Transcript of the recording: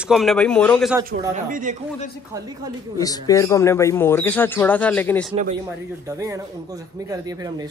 इसको हमने भाई मोरों के साथ छोड़ा था। भी देखूं उधर से खाली खाली क्यों? इस पेड़ को हमने भाई मोर के साथ छोड़ा था, लेकिन इसने भाई हमारी जो डवे हैं ना उनको जख्मी कर दिया। फिर हमने।